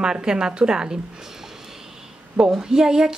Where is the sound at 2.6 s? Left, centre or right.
Centre.